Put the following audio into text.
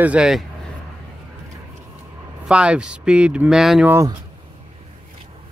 Is a 5-speed manual.